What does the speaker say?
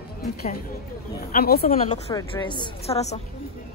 Okay. I'm also gonna look for a dress. Tarasa.